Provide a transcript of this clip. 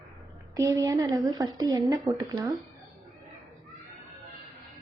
தேவையான அளவு ஃபஸ்ட்டு எண்ணெய் போட்டுக்கலாம்.